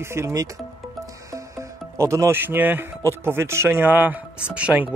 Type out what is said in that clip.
Filmik odnośnie odpowietrzenia sprzęgła.